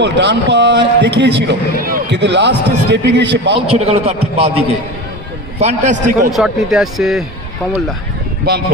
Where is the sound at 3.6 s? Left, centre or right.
Right.